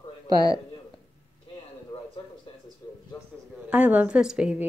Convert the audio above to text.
But I love this baby.